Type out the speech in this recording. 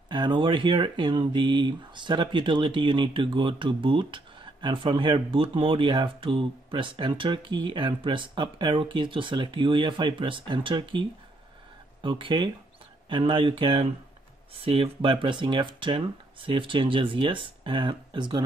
And over here in the setup utility, you need to go to boot, and from here boot mode, you have to press enter key and press up arrow key to select UEFI, press enter key. Okay, and now you can save by pressing F10, save changes, yes, and it's gonna